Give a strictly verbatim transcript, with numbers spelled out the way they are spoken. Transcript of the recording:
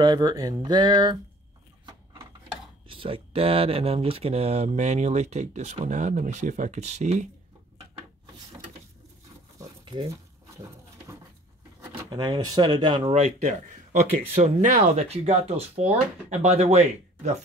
Driver in there, just like that. And I'm just gonna manually take this one out. Let me see if I could see. Okay. And I'm gonna set it down right there. Okay, so now that you got those four, and by the way, the